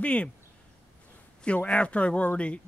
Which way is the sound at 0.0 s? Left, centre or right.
Left.